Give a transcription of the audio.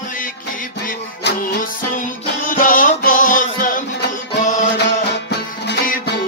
کی بوسم تو را بازم دوباره. کی.